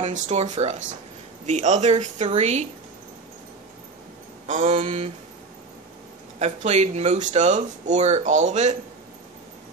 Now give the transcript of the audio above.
In store for us. The other three, I've played most of, or all of it.